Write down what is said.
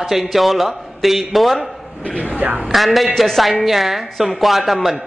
ចេញចូល។ ទី4 អនិច្ចសញ្ញា សម្គាល់តែមិន